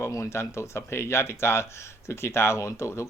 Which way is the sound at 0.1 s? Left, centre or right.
Left.